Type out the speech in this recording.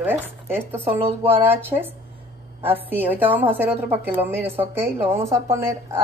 ¿Ves? Estos son los huaraches. Así, ahorita vamos a hacer otro para que lo mires, ¿ok? Lo vamos a poner